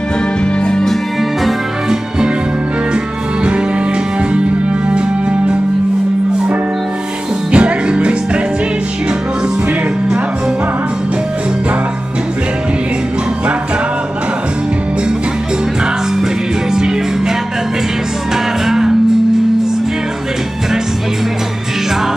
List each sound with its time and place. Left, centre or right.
0.7 s music: centre
7.5 s music: right
16.7 s music: centre
18.6 s music: centre